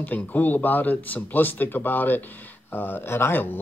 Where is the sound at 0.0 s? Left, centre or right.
Left.